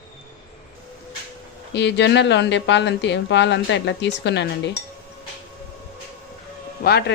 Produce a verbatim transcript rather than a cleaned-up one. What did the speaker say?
ఈ జొన్నల్లో ఉండే పాలంతా పాలంతా ఇట్లా తీసుకున్నానండి. వాటర్.